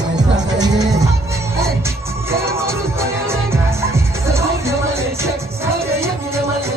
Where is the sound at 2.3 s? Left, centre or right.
Centre.